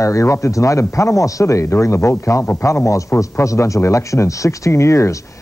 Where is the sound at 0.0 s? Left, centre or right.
Left.